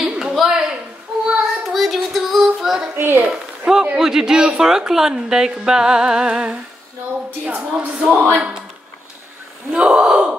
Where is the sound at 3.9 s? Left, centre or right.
Centre.